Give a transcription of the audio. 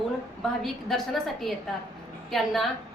भाविक दर्शनासाठी येतात त्यांना.